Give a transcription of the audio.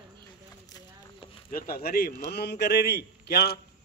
જોતા ખરી મમમ કરે રી ક્યાં?